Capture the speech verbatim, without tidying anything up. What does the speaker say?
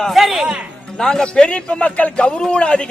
சரி. நாங்க பெரிய மக்கள் கௌரவ.